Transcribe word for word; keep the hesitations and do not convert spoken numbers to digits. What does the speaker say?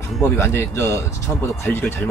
방법이 완전히 저 처음부터 관리를 잘못.